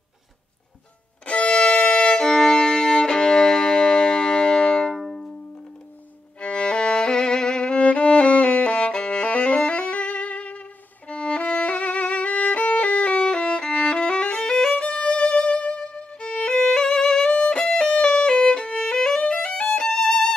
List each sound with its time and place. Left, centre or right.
1.2 s music: left
1.9 s violin: left
2.2 s music: centre
4.9 s music: centre
6.4 s violin: left
9.3 s music: left
11.1 s violin: left
13.2 s violin: left
14.7 s violin: left
15.0 s music: left
18.3 s violin: left